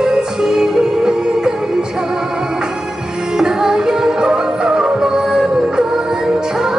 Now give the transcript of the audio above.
情更长，那阳光不断断肠。